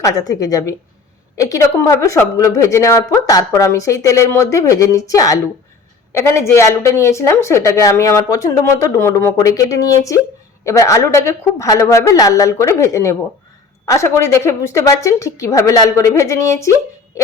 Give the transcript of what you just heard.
কাঁচা থেকে যাবে। একই রকমভাবে সবগুলো ভেজে নেওয়ার পর তারপর আমি সেই তেলের মধ্যে ভেজে নিচ্ছি আলু। এখানে যে আলুটা নিয়েছিলাম সেটাকে আমি আমার পছন্দ মতো ডুমো ডুমো করে কেটে নিয়েছি। এবার আলুটাকে খুব ভালোভাবে লাল লাল করে ভেজে নেব। আশা করি দেখে বুঝতে পারছেন ঠিক কীভাবে লাল করে ভেজে নিয়েছি।